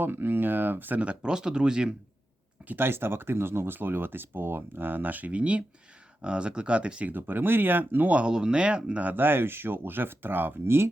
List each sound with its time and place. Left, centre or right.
0.0 s speech: right
1.0 s speech: right
2.7 s speech: right
7.1 s speech: right
8.1 s speech: centre
9.1 s speech: right